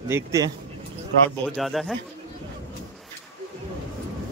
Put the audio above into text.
देखते हैं, क्राउड बहुत ज़्यादा है।